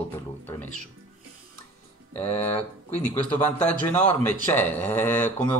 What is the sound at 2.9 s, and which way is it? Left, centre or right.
A man's voice, centre.